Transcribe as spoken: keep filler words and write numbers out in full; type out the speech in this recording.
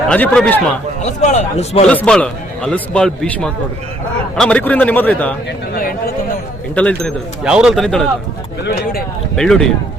ರಾಜೀಪುರ ಭೀಷ್ಮ, ಅಲಸ್ಬಾಳ್, ಅಲಸ್ಬಾಳ್ ಭೀಷ್ಮ ಅಂತ ನೋಡ್ರಿ. ಅಣ್ಣ, ಮರಿಕುರಿಂದ ನಿಮ್ಮ ಹತ್ರ ಐತಾ? ಎಂಟಲ್ಲಿ ತಂದಿದ್ದಾಳೆ. ಯಾವ್ರಲ್ಲಿ ತಂದಿದ್ದಾಳೆ? ಬೆಳ್ಳುಡಿ.